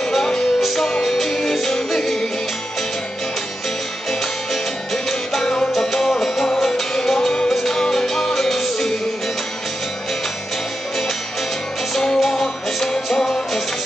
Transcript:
Up so easily. When you're bound to fall apart, you always fall apart at the seams. So on, so tall, just.